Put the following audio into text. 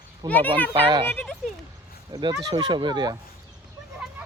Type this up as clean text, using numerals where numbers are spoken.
পোলাপান পায়া। এটা হচ্ছে শৈশব এরিয়া।